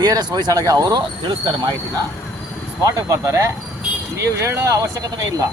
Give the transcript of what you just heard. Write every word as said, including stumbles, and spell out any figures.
Nearest ಹೊಯ್ಸಳಗೆ ಅವರು ತಿಳಿಸ್ತಾರೆ ಮಾಹಿತಿನ. ಸ್ಪಾಟಿಗೆ ಬರ್ತಾರೆ. ನೀವು ಹೇಳೋ ಅವಶ್ಯಕತೆ ಇಲ್ಲ.